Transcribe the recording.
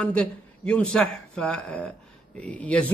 يمسح فيزول.